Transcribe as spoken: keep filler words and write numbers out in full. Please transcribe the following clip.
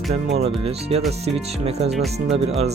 Kilitlenme olabilir ya da switch mekanizmasında bir arıza.